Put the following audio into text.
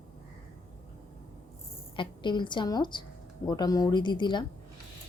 1 table চামচ গোটা মৌরি দিয়ে দিলাম।